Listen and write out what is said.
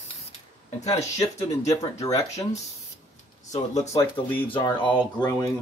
and kind of shift them in different directions so it looks like the leaves aren't all growing